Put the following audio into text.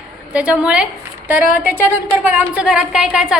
त्याच्यामुळे तर त्याच्यानंतर बघा आमच्या घरात काय काय चालू.